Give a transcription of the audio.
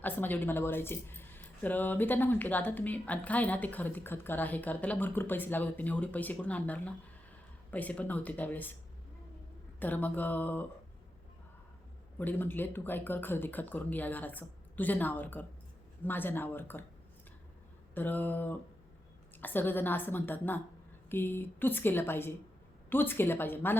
असं माझे वडील मला बोलायचे. तर मी त्यांना म्हटलं, दादा तुम्ही आणि काय ना ते खरेदी खत करा, हे करा, त्याला भरपूर पैसे लागत होते आणि एवढे पैसे कुठून आणणार ना, पैसे पण नव्हते त्यावेळेस. तर मग वडील म्हटले, तू काय कर, खरेदी खत करून घे या घराचं, तुझ्या नावावर कर, माझ्या नावावर कर. तर सगळेजण असं म्हणतात ना की तूच केलं पाहिजे, तूच केलं पाहिजे. मला.